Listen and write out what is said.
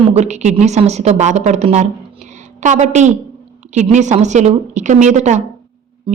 ముగ్గురికి కిడ్నీ సమస్యతో బాధపడుతున్నారు. కాబట్టి కిడ్నీ సమస్యలు ఇక మీదట.